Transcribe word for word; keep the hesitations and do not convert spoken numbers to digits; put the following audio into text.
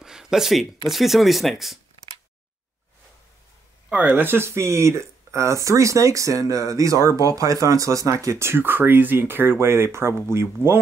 Let's feed. Let's feed some of these snakes. All right, let's just feed uh, three snakes, and uh, these are ball pythons, so let's not get too crazy and carried away. They probably won't.